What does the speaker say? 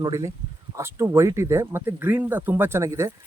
ನೋಡಿ ಇಲ್ಲಿ ಅಷ್ಟು ವೈಟ್ ಇದೆ ಮತ್ತು ಗ್ರೀನ್ ತುಂಬ ಚೆನ್ನಾಗಿದೆ.